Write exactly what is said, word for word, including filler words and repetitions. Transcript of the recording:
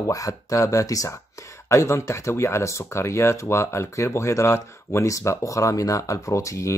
وحتى ب تسعة. أيضا تحتوي على السكريات والكربوهيدرات ونسبة أخرى من البروتين.